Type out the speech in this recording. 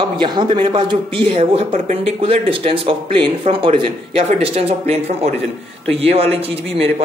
अब यहाँ पे मेरे पास जो P है वो है perpendicular distance of plane from origin या फिर distance of plane from origin. तो ये वाली चीज भी मेरे पास।